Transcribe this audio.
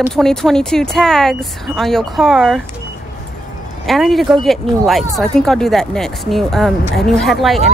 2022 tags on your car. And I need to go get new lights, so I think I'll do that next. A new headlight and